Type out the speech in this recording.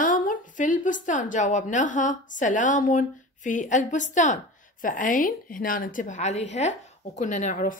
في البستان، جاوبناها سلام في البستان. فأين هنا ننتبه عليها وكنا نعرف.